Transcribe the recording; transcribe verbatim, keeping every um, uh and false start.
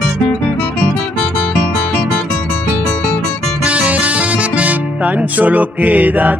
Tan solo queda.